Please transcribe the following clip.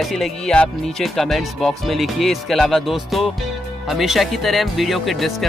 कैसी लगी आप नीचे कमेंट्स बॉक्स में लिखिए। इसके अलावा दोस्तों हमेशा की तरह हम वीडियो के डिस्क्रिप्शन